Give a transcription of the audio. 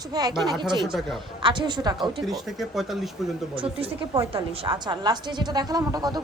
ভাই একই নাকি চেঞ্জ? 1800 টাকা। 1800 টাকা। ওইটা 36 থেকে 45 পর্যন্ত বডি। 36 থেকে 45। আচ্ছা, লাস্টে যেটা দেখালাম ওটা কত?